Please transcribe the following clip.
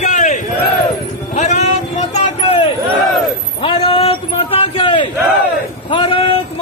भारत माता के, भारत माता के, भारत।